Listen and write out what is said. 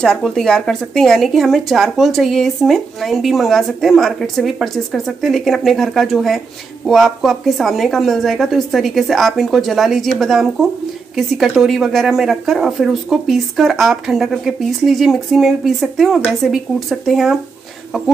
Charcoal तैयार कर सकते हैं। यानी कि हमें चारकोल चाहिए, इसमें ऑनलाइन भी मंगा सकते हैं, मार्केट से भी परचेज कर सकते हैं, लेकिन अपने घर का जो है वो आपको आपके सामने का मिल जाएगा। तो इस तरीके से आप इनको जला लीजिए बादाम को किसी कटोरी वगैरह में रखकर, और फिर उसको पीस कर आप ठंडा करके पीस लीजिए। मिक्सी में भी पीस सकते हैं और वैसे भी कूट सकते हैं आप। और